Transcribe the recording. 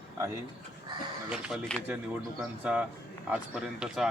आहे. नगरपालिकेच्या निवडणुकांचा आजपर्यंतचा.